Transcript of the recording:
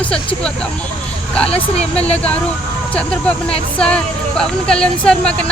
చచ్చిపోతాము. Kaleshwari MLA గారు, Chandrababu Naidu sir, Pawan Kalyan sir మాకు.